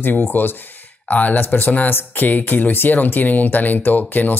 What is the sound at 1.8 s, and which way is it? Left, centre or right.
Speech, left.